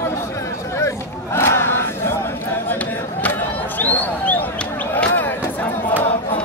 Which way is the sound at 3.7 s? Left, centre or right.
Left.